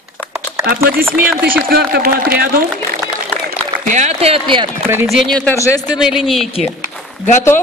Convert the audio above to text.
Аплодисменты четвертому отряду. Пятый отряд к проведению торжественной линейки. Готов?